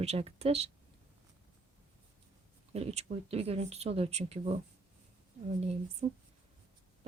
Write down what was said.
Duracaktır. Böyle üç boyutlu bir görüntüsü oluyor çünkü bu örneğimizin.